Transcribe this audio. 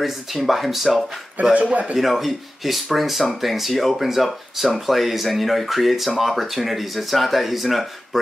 The team by himself, but it's a weapon. You know, he springs some things, he opens up some plays, and you know, he creates some opportunities. It's not that he's gonna